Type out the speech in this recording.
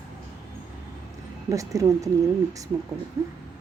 ಬಸ್ತಿರುವಂಥ ನೀರು ಮಿಕ್ಸ್ ಮಾಡ್ಕೋಬೇಕು.